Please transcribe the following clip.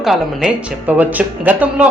కాలమనే చెప్పవచ్చు. గతంలో